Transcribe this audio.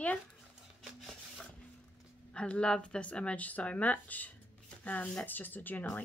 Here. I love this image so much. That's just a journaling.